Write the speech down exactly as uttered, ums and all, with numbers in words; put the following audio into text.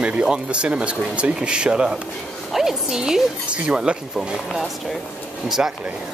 Movie on the cinema screen, so you can shut up. I didn't see you. It's because you weren't looking for me. No, that's true. Exactly.